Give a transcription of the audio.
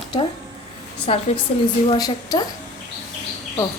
একটা Surf Excel easy wash একটা, ও।